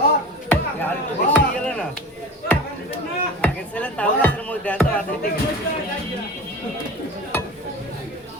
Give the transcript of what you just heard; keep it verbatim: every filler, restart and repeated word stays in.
আর একটু বেশি গেলে না, আগে ছিলেন তাও গাছের মধ্যে এত মাথায় থেকে।